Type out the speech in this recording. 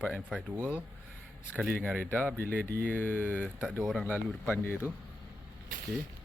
M5 Dual sekali dengan radar bila dia tak ada orang lalu depan dia tu. Okey.